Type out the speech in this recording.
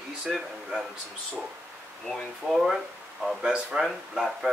Adhesive, and we've added some soap. Moving forward, our best friend, black pepper.